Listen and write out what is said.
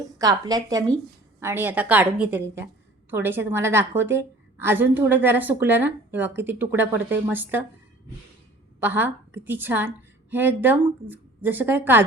कापल्यात त्या मी आणि आता काढून घेतले त्या. थोड्याशा तुम्हाला दाखवते. अजून थोडं जरा सुकलं ना, तेव्हा किती तुकडा पडतोय मस्त. पहा किती छान. हे एकदम जसं काय काजू.